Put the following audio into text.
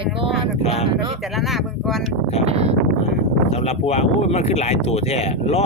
ก่อน ครับ พิจารณาเบิ่งก่อน ครับ สำหรับผู้ว่าโอ้ยมันขึ้นหลายตัวแท้ล